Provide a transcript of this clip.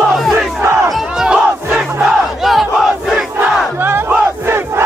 4, 6, 9, 4, 6, 9, 4, 6, 9, 4, 6, 9.